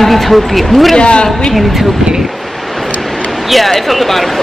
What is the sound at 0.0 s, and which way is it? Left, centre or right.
Speech, centre.